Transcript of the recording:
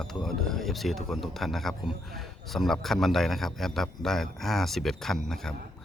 ธุเอาเด้อ FC ทุกคนทุกท่านนะครับผมสำหรับขั้นบันไดนะครับแอดรับได้51ขั้นนะครับ